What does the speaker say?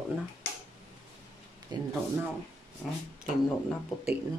Na. Tinlo na, oh. Tinlo na, puti na.